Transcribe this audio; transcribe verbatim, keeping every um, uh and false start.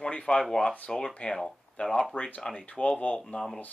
twenty-five watt solar panel that operates on a twelve volt nominal.